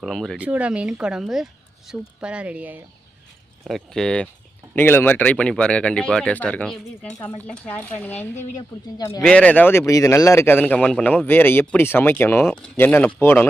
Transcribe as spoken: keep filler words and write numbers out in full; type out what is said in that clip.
குழம்பு ரெடி. சூட மீன் குழம்பு சூப்பராக ரெடி ஆயிடும். ஓகே, நீங்களும் இது மாதிரி ட்ரை பண்ணி பாருங்கள், கண்டிப்பாக டேஸ்ட்டாக இருக்கும். எப்படி இருக்குன்னு கமெண்ட்ல ஷேர் பண்ணுங்க. இந்த வீடியோ பிடிச்சிருந்தா வேறு ஏதாவது இப்படி இது நல்லா இருக்காதுன்னு கமெண்ட் பண்ணாமல் வேறு எப்படி சமைக்கணும், என்னென்ன போடணும்.